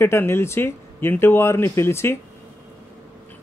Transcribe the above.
నిలిచి ఇంటివారిని పిలిచి.